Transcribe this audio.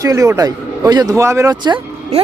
Actually ওটাই, ওই যে ধোঁয়া বেরোচ্ছে।